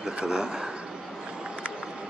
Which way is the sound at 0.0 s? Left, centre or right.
Centre.